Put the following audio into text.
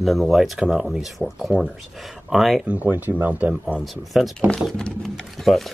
And then the lights come out on these four corners. I am going to mount them on some fence posts, but